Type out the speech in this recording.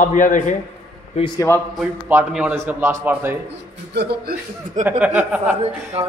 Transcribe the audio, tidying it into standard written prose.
आप भैया देखें तो इसके बाद कोई पार्ट नहीं होना, इसका लास्ट पार्ट था ये।